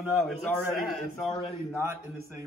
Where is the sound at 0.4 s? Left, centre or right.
Centre.